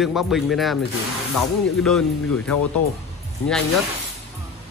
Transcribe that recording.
Riêng Bắc Bình bên em thì chỉ đóng những cái đơn gửi theo ô tô nhanh nhất.